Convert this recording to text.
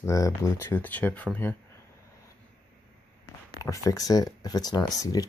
the Bluetooth chip from here, or fix it if it's not seated.